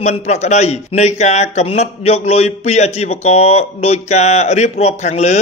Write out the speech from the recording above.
មិនប្រក្រតីនៃការកំណត់យកលុយពីអាជីវករដោយការរៀបរាប់ខាងលើ។